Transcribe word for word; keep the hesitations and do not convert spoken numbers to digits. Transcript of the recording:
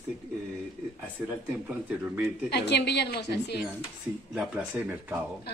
Este, eh, hacer el templo anteriormente. Aquí en Villahermosa, sí. En, en, sí, la plaza de mercado.